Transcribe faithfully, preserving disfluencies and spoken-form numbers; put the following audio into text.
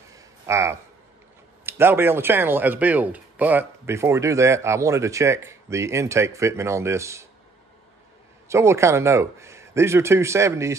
Uh, that'll be on the channel as build. But before we do that, I wanted to check the intake fitment on this. So we'll kind of know. These are two seventies.